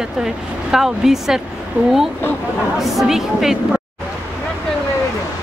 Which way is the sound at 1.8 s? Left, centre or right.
Right.